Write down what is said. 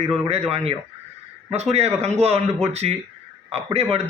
20 கோடியாச்சும் வாங்கிடும். ஆனால் சூர்யா இப்போ கங்குவா வந்து போச்சு, அப்படியே படுத்து.